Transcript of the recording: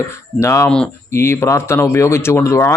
നാം ഈ പ്രാർത്ഥന ഉപയോഗിച്ചുകൊണ്ട് ദുആ.